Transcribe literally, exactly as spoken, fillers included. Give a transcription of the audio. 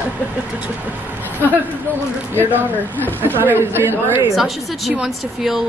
Your daughter. I thought I was being brave. Sasha said she wants to feel